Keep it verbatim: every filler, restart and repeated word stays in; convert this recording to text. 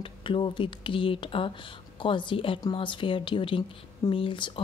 Glow with create a cozy atmosphere during meals.